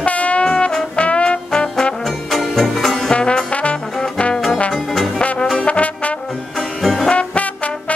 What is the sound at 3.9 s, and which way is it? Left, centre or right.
Trombone, centre.